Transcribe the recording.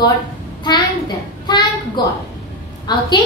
God, thank them, thank God. Okay.